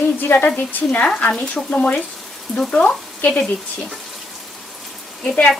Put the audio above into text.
জিরাটা দিচ্ছি না, আমি শুকনো মরিচ দুটো কেটে দিচ্ছি। এটা।